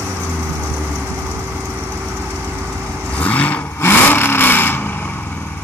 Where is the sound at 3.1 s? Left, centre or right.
Left.